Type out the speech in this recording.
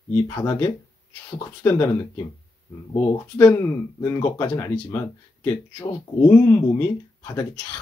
이 바닥에 쭉 흡수된다는 느낌. 뭐 흡수되는 것까지는 아니지만 이렇게 쭉 온 몸이 바닥에 쫙.